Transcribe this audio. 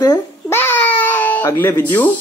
Bye. अगले video.